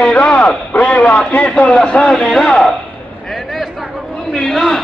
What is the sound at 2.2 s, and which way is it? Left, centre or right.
Speech, centre.